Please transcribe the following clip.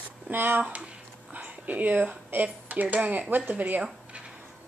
Now, if you're doing it with the video,